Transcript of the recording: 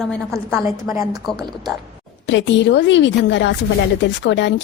ఫలితాలు అయితే మరి అందుకోగలుగుతారు. ప్రతిరోజు ఈ విధంగా రాశి ఫలాలు తెలుసుకోవడానికి.